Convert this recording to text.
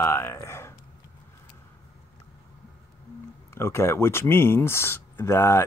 Okay, which means that